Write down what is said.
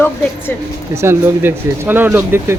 লোক দেখছে। কিষান লোক দেখছে, চলো লোক দেখতে।